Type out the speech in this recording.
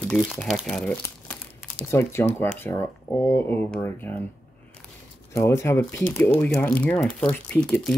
Reduce the heck out of it. It's like Junkwax era all over again. So let's have a peek at what we got in here. My first peek at